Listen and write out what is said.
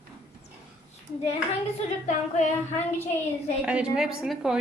Şimdi hangi sucuktan koyuyor, hangi şeyi zeytinden Anneciğim, hepsini koy.